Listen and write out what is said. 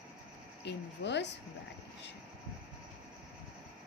Inverse variation.